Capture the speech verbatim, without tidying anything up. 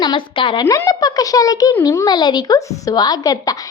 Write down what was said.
ನಮಸ್ಕಾರ. ನನ್ನ ಪಾಕಶಾಲೆಗೆ ನಿಮ್ಮೆಲ್ಲರಿಗೂ ಸ್ವಾಗತ.